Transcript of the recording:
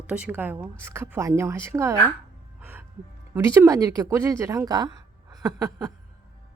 어떠신가요? 스카프 안녕하신가요? 우리 집만 이렇게 꼬질질한가?